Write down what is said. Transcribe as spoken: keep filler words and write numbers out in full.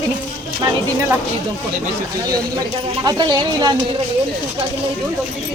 ನಾನು ಇದನ್ನೆಲ್ಲ ಅದ್ರಲ್ಲಿ ಏನೂ ಇಲ್ಲ.